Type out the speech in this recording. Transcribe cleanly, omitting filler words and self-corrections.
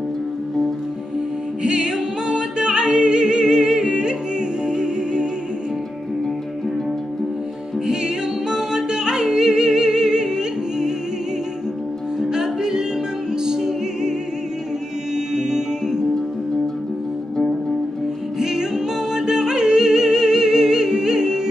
يما ودعيني، يما ودعيني قبل ما امشي، يما ودعيني.